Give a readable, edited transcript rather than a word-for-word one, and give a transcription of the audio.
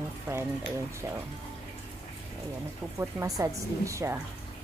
Friend. Ayan siya. Oh. Ayan, nagpu-foot massage din siya.